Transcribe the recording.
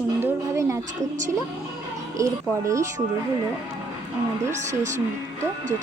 সুন্দরভাবে নাচ করছিল। এরপরেই শুরু হলো আমাদের শেষ নৃত্য, যেটা।